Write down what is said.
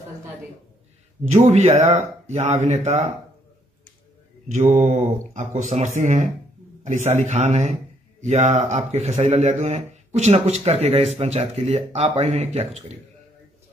सफलता दे। जो भी आया यहाँ अभिनेता, जो आपको समर सिंह है, अली साली खान है या आपके खेसारी लाल यादव हैं, कुछ ना कुछ करके गए इस पंचायत के लिए। आप आए हुए हैं, क्या कुछ करेंगे?